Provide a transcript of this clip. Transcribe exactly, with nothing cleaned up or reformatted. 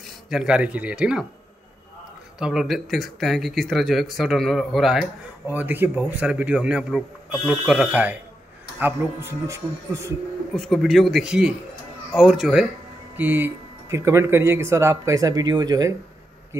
जानकारी के लिए, ठीक ना। तो आप लोग देख सकते हैं कि किस तरह जो है शट डाउन हो रहा है। और देखिए बहुत सारे वीडियो हमने अपलोड अपलोड कर रखा है, आप लोग उस उसको उस उसको वीडियो को देखिए और जो है कि फिर कमेंट करिए कि सर आप कैसा वीडियो जो है कि।